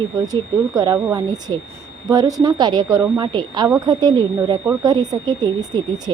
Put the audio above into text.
Deposit દૂર કરાવવાની છે. ભરૂચના કાર્યકરો માટે આ વખતે લીડનો રેકોર્ડ કરી શકે તેવી સ્થિતિ છે.